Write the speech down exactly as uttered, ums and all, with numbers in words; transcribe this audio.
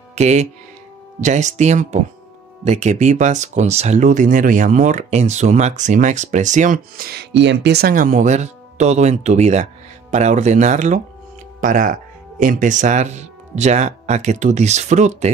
Que ya es tiempo de que vivas con salud, dinero y amor en su máxima expresión, y empiezan a mover todo en tu vida para ordenarlo, para empezar ya a que tú disfrutes.